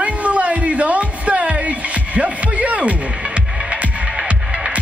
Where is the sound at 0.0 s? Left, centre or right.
Right.